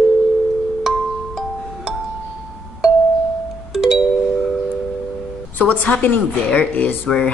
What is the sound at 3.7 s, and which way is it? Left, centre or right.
Music, centre.